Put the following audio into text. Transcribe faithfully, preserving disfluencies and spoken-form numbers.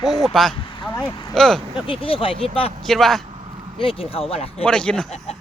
โอ้ปลา เอาไหม เออ เจ้าคิดคือข่อยคิดป่ะ คิดว่า จะได้กินข้าวป่ะล่ะ บ่ได้กิน